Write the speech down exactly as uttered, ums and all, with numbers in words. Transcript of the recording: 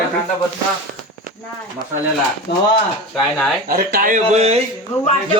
कांदा बसना मसाल्याला. काय नाही. अरे काय बाई.